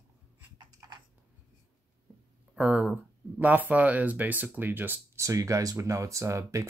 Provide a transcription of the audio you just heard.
Or Lafa is basically just so you guys would know, it's a big